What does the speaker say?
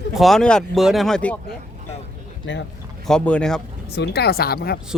ขออนุญาตเบอร์นะห้อยติ๊ก นะครับ ขอเบอร์นะครับ 093 ครับ